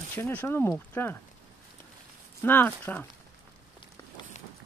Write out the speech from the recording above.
Ce ne sono molte. Un'altra.